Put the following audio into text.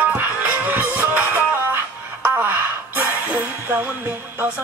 So far, ah.